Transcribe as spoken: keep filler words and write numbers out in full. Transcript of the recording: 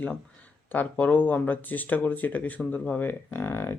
তারপরেও আমরা চেষ্টা করেছি এটাকে সুন্দরভাবে।